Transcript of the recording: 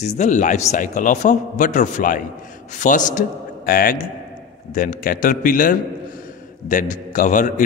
This is the life cycle of a butterfly. First egg, then caterpillar, then cover.